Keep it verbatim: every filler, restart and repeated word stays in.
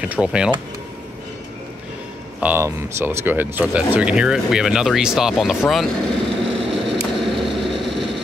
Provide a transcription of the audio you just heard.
Control panel. Um, so let's go ahead and start that so we can hear it. We have another e-stop on the front.